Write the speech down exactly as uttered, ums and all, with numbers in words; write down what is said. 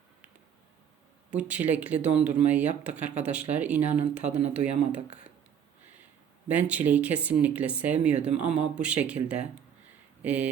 Bu çilekli dondurmayı yaptık arkadaşlar. İnanın tadını duyamadık. Ben çileği kesinlikle sevmiyordum ama bu şekilde.